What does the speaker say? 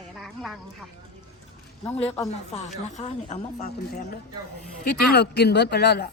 ล้างรังค่ะ น้องเล็กเอามาฝากนะคะนี่เอามาฝากคุณแพงด้วยที่จริงเรากินเบิร์ดไปแล้วล่ะ